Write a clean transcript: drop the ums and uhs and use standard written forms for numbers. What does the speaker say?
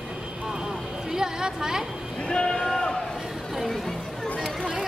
들려요? 잘? 들려요! 네, 저희가.